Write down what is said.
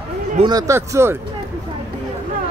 Bunătățuri!